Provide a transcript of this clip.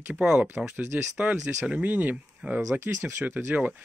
Закипало, потому что здесь сталь, здесь алюминий, закиснет все это дело.